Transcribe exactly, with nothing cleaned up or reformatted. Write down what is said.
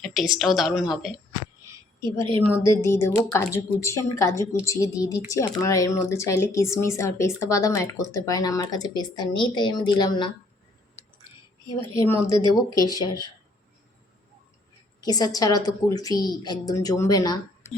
আর টেস্টটাও দারুণ হবে। এবার এর মধ্যে দিয়ে দেবো কাজু কুচি। আমি কাজু কুচিয়ে দিয়ে দিচ্ছি। আপনারা এর মধ্যে চাইলে কিশমিশ আর পেস্তা বাদাম অ্যাড করতে পারেন। আমার কাছে পেস্তা নেই, তাই আমি দিলাম না। এবার এর মধ্যে দেবো কেশর। কেশর ছাড়া তো কুলফি একদম জমবে না।